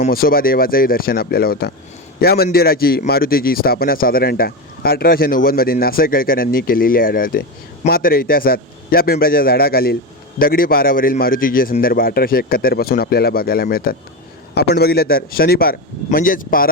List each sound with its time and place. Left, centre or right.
0.0 s a man's voice: left